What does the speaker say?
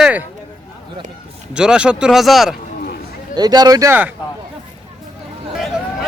জোড়া 70,000। এইটা আর ওইটা।